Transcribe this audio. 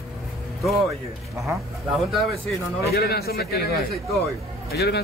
Tú oye, Ajá. La Junta de Vecinos no lo quiere Ellos le habían ni siquiera en el sometido a él. sector. Ellos le habían